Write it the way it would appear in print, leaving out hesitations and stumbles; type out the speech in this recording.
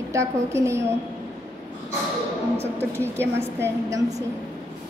ठीक ठाक हो कि नहीं हो? हम सब तो ठीक है, मस्त है एकदम से।